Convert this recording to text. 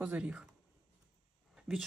Козоріг. Від